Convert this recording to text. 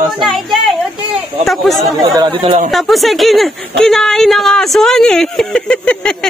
Tapos ay kinain ng asuhan eh.